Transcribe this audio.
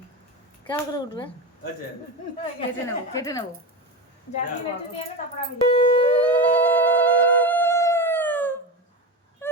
কেমন করে উঠবে? কেটে নেবো, কেটে নেবো। তারপর আমি।